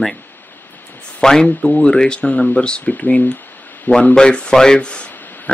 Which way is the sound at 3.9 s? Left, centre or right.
Left.